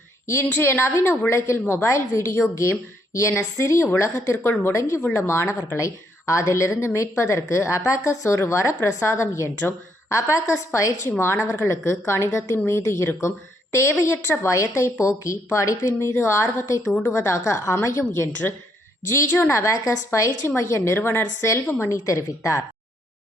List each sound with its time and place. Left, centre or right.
0.5 s a woman's voice: left
21.8 s a woman's voice: left